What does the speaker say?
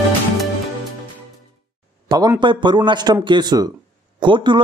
పవన్పై పరువు నష్టం కేసు కోర్టులో.